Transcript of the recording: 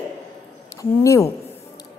New.